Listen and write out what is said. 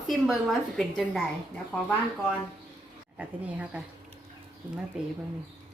ซิมเบิ่งว่าสิเป็นจังใดเดี๋ยวขอว่างก่อน แต่ที่นี่ค่ะก็ สิมาเปเบิ่งนี่